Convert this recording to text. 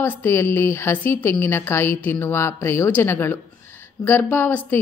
ಗರ್ಭಾವಸ್ಥೆಯಲ್ಲಿ ಹಸಿ ತೆಂಗಿನಕಾಯಿ ತಿನ್ನುವ ಪ್ರಯೋಜನಗಳು. ಗರ್ಭಾವಸ್ಥೆ.